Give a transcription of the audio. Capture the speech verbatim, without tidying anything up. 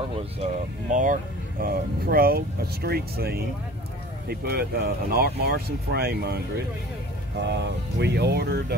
Was uh, Mark uh, Crow, a street scene. He put uh, an Art Morrison frame under it. Uh, we ordered.